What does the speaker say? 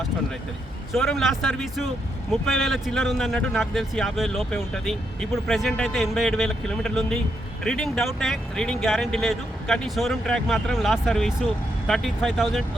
First owner అవుతుంది. Showroom last service 30,000 చిల్లర ఉందన్నట్టు, నాకు తెలిసి 50,000 లోపే ఉంటుంది. ఇప్పుడు ప్రెసెంట్ అయితే 87,000 కిలోమీటర్లు ఉంది. రీడింగ్ డౌటే, రీడింగ్ గ్యారంటీ లేదు. కానీ షోరూమ్ ట్రాక్ మాత్రం లాస్ట్ సర్వీసు 35,000.